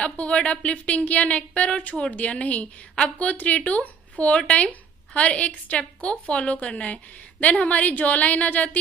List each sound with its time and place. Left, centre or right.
0.0 s a woman's voice: left